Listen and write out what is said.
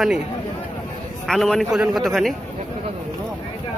আনুমানিক ওজন কতখানি?